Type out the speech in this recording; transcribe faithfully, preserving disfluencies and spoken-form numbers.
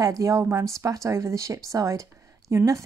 The old man spat over the ship's side. "You're nothing.